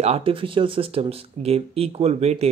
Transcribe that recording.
Artificial systems gave equal weightage.